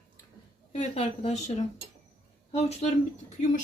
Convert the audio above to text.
Evet arkadaşlarım. Havuçlarım bir tık yumuşak.